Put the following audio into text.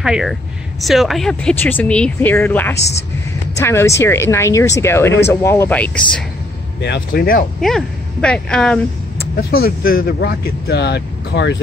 Tire. So I have pictures of me here last time I was here 9 years ago, and it was a wall of bikes. Now it's cleaned out. Yeah, but that's one of the rocket cars.